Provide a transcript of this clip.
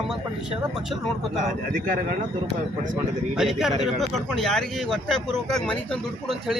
ಸಂಬಂಧಪಟ್ಟ ವಿಷಯದ ಪಕ್ಷ ನೋಡ್ಕೋತಾರೆ. ಅಧಿಕಾರಿಗಳನ್ನ ದುರುಪಯೋಗ ಪಡಿಸ್ಕೊಂಡಿದ್ದಾರೆ. ಅಧಿಕಾರ ದುರುಪಯೋಗ ಪಡ್ಕೊಂಡು ಯಾರಿಗೆ ಒತ್ತಾಯಪೂರ್ವಕವಾಗಿ ಮನೆ ತಂದು ದುಡ್ಡು ಕೊಡು ಅಂತ ಹೇಳಿ.